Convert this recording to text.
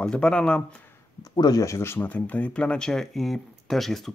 Aldebarana. Urodziła się zresztą na tej planecie i też jest